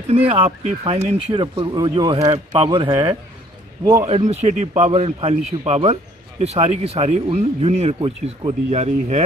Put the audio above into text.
जितनी आपकी फाइनेंशियल जो है पावर है, वो administrative power and financial power, ये सारी की सारी उन जूनियर कोचेज को दी जा रही है।